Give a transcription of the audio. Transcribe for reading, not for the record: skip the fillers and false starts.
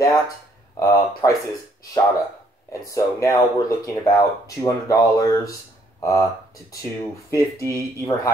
That prices shot up. And so now we're looking about $200 to $250, even higher.